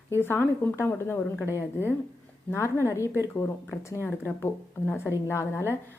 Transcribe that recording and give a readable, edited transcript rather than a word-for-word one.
இது சாமி கும்பிட்டா மட்டும்தான் வரும்னு கிடையாது. நார்மலாக நிறைய பேருக்கு வரும் பிரச்சனையாக இருக்கிறப்போ. அதனால் சரிங்களா? அதனால்.